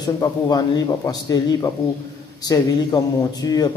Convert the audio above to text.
Personn pa pou vann li, pa pou aste li, pa pou servi li kom montir.